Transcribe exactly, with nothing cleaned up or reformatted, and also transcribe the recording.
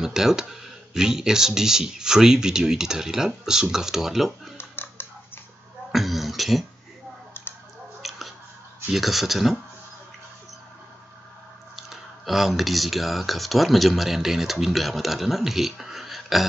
እንደምታዩት V S D C free video editor ይላል። እሱን ከፍተዋለሁ። Okay፣ እየከፈተ ነው። አዎ፣ እንግዲህ እዚህ ጋር ከፍቷል። መጀመሪያ እንዲህ አይነት window ያመጣልናል። ይሄ።